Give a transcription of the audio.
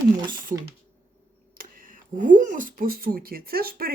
Гумусу. Гумус, по суті, це ж.